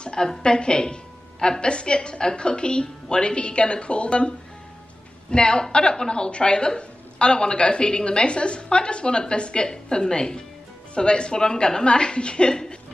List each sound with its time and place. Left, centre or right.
0.0 s music: left
0.3 s a woman's voice: left